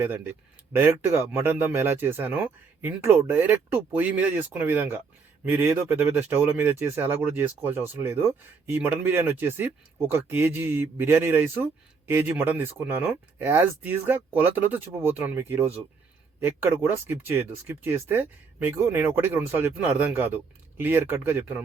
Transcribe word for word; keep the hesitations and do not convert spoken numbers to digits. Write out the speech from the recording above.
లేదండి. డైరెక్ట్గా మటన్ దమ్ ఎలా చేశానో ఇంట్లో డైరెక్ట్ పొయ్యి మీద చేసుకునే విధంగా, మీరు ఏదో పెద్ద పెద్ద స్టవ్ల మీద చేసి అలా కూడా చేసుకోవాల్సిన అవసరం లేదు. ఈ మటన్ బిర్యానీ వచ్చేసి ఒక KG biryani rice, KG mutton తీసుకున్నాను. యాజ్ టీజ్గా కొలతలతో చెప్పబోతున్నాను మీకు ఈరోజు. ఎక్కడ కూడా స్కిప్ చేయొద్దు. స్కిప్ చేస్తే మీకు నేను ఒకటికి రెండు సార్లు చెప్తున్నా అర్థం కాదు. క్లియర్ కట్గా చెప్తున్నాను.